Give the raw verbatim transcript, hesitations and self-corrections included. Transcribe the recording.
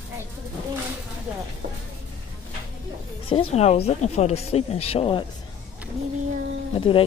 See, that's what I was looking for, the sleeping shorts. Medium. But do they